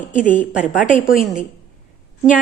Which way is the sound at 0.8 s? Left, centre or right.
Left.